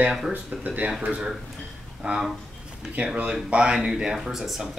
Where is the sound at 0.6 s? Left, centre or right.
Right.